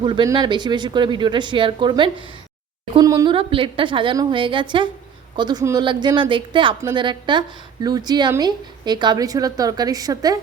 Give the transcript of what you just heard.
ভুলবেন না, আর বেশি বেশি করে ভিডিওটা শেয়ার করবেন। দেখুন বন্ধুরা, প্লেটটা সাজানো হয়ে গেছে, কত সুন্দর লাগছে না দেখতে। আপনাদের একটা লুচি আমি এই কাবলি ছোলার তরকারির সাথে।